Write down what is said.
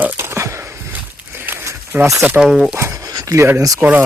রাস্তাটাও ক্লিয়ারেন্স করা।